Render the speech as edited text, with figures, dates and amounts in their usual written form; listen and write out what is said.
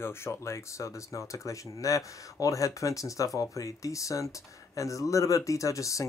Short legs, so there's no articulation in there. All the head prints and stuff are all pretty decent, and there's a little bit of detail just